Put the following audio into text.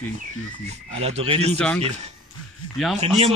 Gehen dürfen. Alter, du redest zu viel. Vielen Dank. Ja, ach so.